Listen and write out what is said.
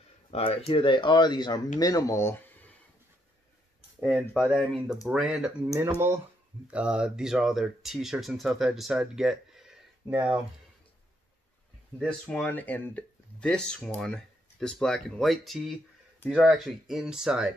All right, here they are. These are MNML. And by that I mean the brand MNML. These are all their t-shirts and stuff that I decided to get. Now, this one and this one, this black and white tee, these are actually inside.